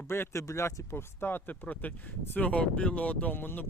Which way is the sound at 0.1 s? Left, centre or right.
Left.